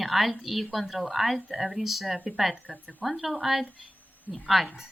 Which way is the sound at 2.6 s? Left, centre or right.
Right.